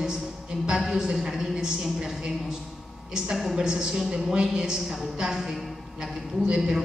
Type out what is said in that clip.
en patios de jardines siempre ajenos, esta conversación de muelles, cabotaje, la que pude pero